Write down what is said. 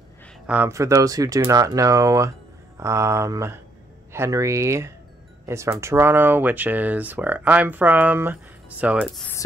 For those who do not know, Henry is from Toronto, which is where I'm from, so it's